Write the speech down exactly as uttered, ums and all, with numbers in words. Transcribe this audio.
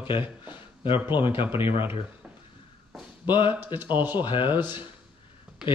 Okay, they're a plumbing company around here. But it also has